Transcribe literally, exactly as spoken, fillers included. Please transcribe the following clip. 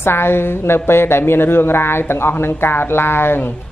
សៅនៅពេលដែលមានរឿងរ៉ាវទាំងអស់នឹងកើតឡើង។